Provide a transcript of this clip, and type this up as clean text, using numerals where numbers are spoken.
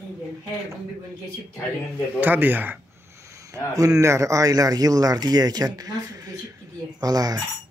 Her gün bir gün geçip gidiyor. Tabii ya. Günler, aylar, yıllar diyeyken. Nasıl geçip gidiyor? Valla.